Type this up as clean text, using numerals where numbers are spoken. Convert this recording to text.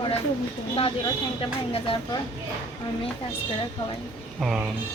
দাদিরও ঠ্যাংটা ভেঙে যাওয়ার পর আমি কাজ করে খাওয়াই। ও।